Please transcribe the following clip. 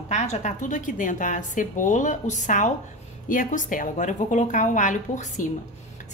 Tá? Já tá tudo aqui dentro, a cebola, o sal e a costela. Agora eu vou colocar o alho por cima.